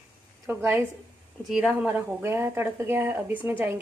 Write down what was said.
तो गाइस जीरा हमारा हो गया है, तड़क गया है। अब इसमें जाएंगे।